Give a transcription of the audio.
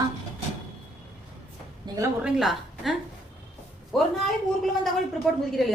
நீங்களாம் விட்றீங்களா? ஒரு நாளைக்கு ஊருக்குள்ள வந்தா கூட இப்படி போட்டு முதிக்கிறீங்க.